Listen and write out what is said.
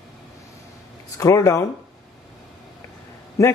Scroll down.